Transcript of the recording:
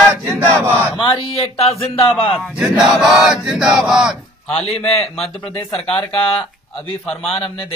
जिंदाबाद। हमारी एकता जिंदाबाद, जिंदाबाद, जिंदाबाद। हाल ही में मध्य प्रदेश सरकार का अभी फरमान हमने।